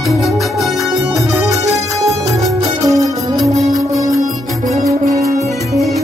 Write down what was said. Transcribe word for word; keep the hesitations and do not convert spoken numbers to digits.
(no speech)